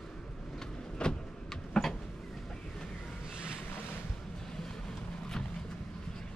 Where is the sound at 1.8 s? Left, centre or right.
Centre.